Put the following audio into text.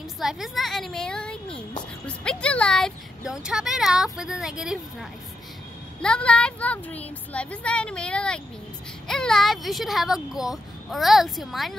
Life is not animated like memes. Respect your life, don't chop it off with a negative knife. Love life, love dreams. Life is not animated like memes. In life, you should have a goal, or else your mind